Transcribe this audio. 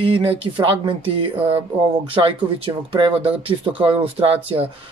I neki fragmenti ovog Šajkovićevog prevoda, čisto kao ilustracija.